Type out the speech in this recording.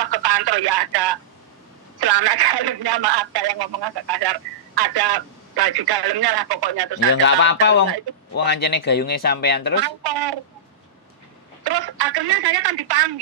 Ke kantor ya ada celana dalamnya, maaf saya ngomong agak kasar, ada baju dalamnya lah pokoknya. Terus Ya nggak apa-apa, wong ancene gayunge sampean terus. Kantor. Terus akhirnya saya kan dipanggil.